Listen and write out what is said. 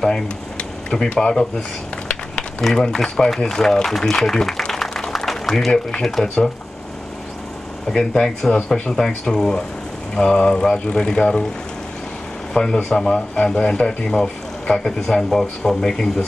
Time to be part of this, even despite his busy schedule. Really appreciate that, sir. Again, thanks, special thanks to Raju Reddy Garu, Phanindra Sama, and the entire team of Kakatiya Sandbox for making this